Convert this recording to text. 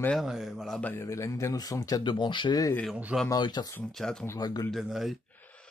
Et voilà, bah, il y avait la Nintendo 64 de branchée et on jouait à Mario Kart 64, on jouait à GoldenEye.